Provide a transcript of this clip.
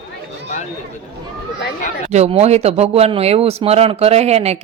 જો મોહી તો ભગવાનનું એવું સ્મરણ કરે છે ને.